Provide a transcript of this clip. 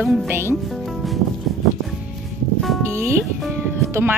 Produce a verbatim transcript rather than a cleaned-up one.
Também. E tomara.